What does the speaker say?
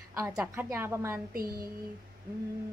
จากพัทยาประมาณตี